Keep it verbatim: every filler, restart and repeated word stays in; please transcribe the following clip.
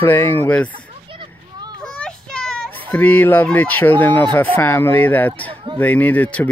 Playing with three lovely children of a family that they needed to be.